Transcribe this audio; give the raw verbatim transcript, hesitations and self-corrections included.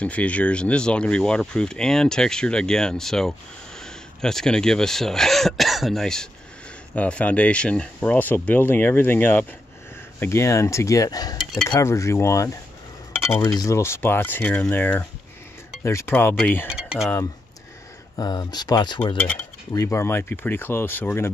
And fissures, and this is all gonna be waterproofed and textured again, so that's gonna give us a, a nice uh, foundation. We're also building everything up again to get the coverage we want over these little spots here and there. There's probably um, um, spots where the rebar might be pretty close, so we're gonna